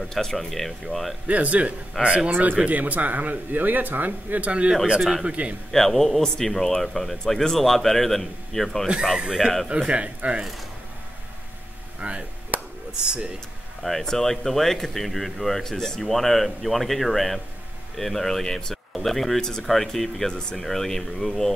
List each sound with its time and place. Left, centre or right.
0.1 s speech: centre
1.2 s a man's voice: right
2.6 s a man's voice: right
5.7 s a man's voice: centre
8.8 s speech: right
9.8 s a man's voice: right
12.0 s speech: right
12.5 s a sound: right
13.0 s speech: right
13.8 s a man's voice: centre